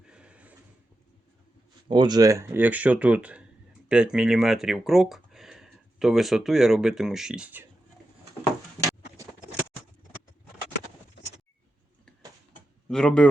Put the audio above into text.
Отже, якщо тут 5 мм крок, то висоту я робитиму 6. Зробив.